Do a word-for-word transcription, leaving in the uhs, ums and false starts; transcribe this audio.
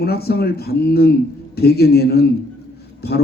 문학상을 받는 배경에는 바로.